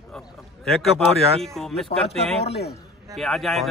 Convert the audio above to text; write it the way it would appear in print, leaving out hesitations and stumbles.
एक कप और यार। को मिस करते हैं कि आ जाए।